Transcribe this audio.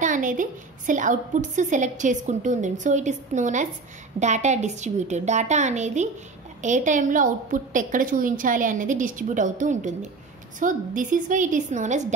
అనేది outputs select చేసుకుంటూ ఉంది. So it is known as data distributed. Data అనేది ఏ టైంలో అవుట్పుట్ ఎక్కడ చూపించాలి అనేది డిస్ట్రిబ్యూట్ అవుతూ ఉంటుంది. So this is why it is known as.